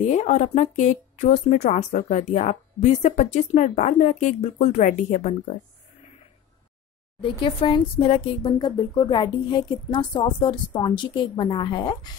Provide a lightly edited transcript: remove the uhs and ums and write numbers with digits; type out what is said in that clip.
और अपना केक जो उसमें ट्रांसफ़र कर दिया। आप 20 से 25 मिनट बाद मेरा केक बिल्कुल रेडी है बनकर। देखिए फ्रेंड्स, मेरा केक बनकर बिल्कुल रेडी है। कितना सॉफ्ट और स्पॉन्जी केक बना है।